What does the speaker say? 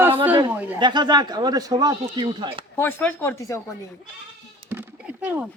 আমাদের দেখা যাক আমাদের শোভা আপু কি উঠায়। ফসফস করতেছে ওখানে।